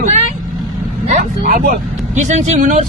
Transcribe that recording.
ભાઈ, નામ શું? હા, બોલ. કિશનસિંહ મનોહર.